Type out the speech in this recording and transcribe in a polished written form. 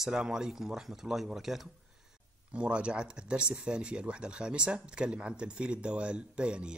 السلام عليكم ورحمة الله وبركاته. مراجعة الدرس الثاني في الوحدة الخامسة، بتكلم عن تمثيل الدوال بيانيا.